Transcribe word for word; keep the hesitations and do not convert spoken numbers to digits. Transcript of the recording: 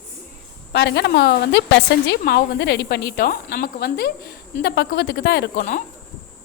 பாருங்கள், நம்ம வந்து பிசைஞ்சு மாவு வந்து ரெடி பண்ணிட்டோம். நமக்கு வந்து இந்த பக்குவத்துக்கு தான் இருக்கணும்.